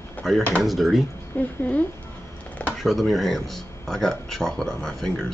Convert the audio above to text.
Are your hands dirty? Mm-hmm. Show them your hands. I got chocolate on my fingers.